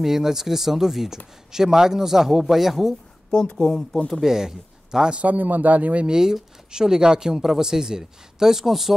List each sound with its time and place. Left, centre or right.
0.0 s speech: centre
3.3 s speech: left
3.9 s speech: centre
4.3 s a man's voice: centre
5.2 s speech: right
6.0 s speech: centre